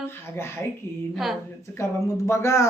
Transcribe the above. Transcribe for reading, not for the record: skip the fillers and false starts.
अगं हाय की नवरदेवाचं करामत बघा.